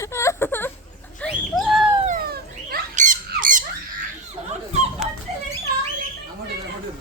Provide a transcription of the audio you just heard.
അങ്ങോട്ട്.